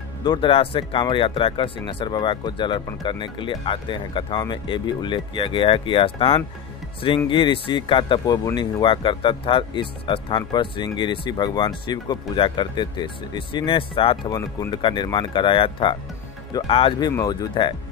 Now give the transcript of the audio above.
दूर दराज से कांवड़ यात्रा कर सिंहेश्वर बाबा को जल अर्पण करने के लिए आते हैं। कथाओं में ये भी उल्लेख किया गया है कि यह स्थान श्रृंगी ऋषि का तपोभूमि हुआ करता था। इस स्थान पर श्रृंगी ऋषि भगवान शिव को पूजा करते थे। ऋषि ने 7 हवन कुंड का निर्माण कराया था, जो आज भी मौजूद है।